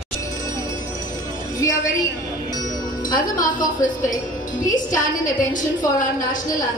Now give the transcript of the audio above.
We are very, as a mark of respect, please stand in attention for our national anthem.